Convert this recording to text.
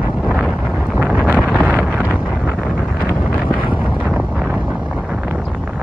(no speech)